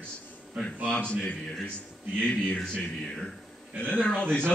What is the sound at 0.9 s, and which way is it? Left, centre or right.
Speech, left.